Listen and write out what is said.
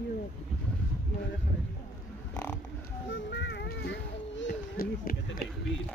No me deja ver.